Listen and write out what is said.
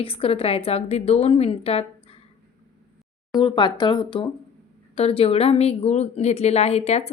Mix करत राहायचं. अगदी 2 मिनिटात गूळ पातळ होतो. तर जेवढा मी गूळ घेतलेला आहे त्याच.